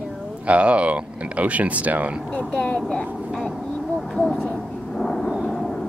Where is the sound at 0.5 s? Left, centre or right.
Right.